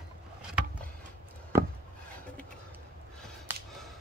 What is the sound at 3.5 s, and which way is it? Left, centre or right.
Whip, centre.